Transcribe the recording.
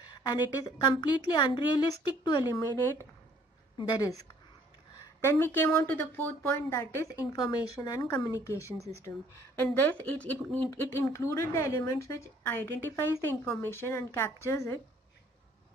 And it is completely unrealistic to eliminate the risk. Then we came on to the fourth point, that is information and communication system. In this, it included the elements which identifies the information and captures it.